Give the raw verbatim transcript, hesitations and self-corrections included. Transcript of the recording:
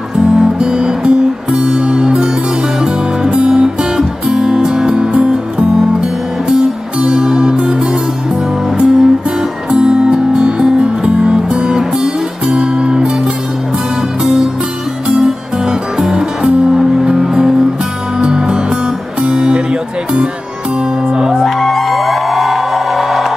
Videotaping that? That's awesome.